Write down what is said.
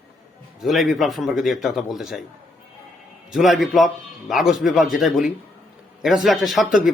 জুলাই বিপ্লব সম্পর্কে দিয়ে একটা কথা বলতে চাই। জুলাই বিপ্লব, আগস্ট বিপ্লব যেটাই বলি, এটা ছিল একটা সার্থক।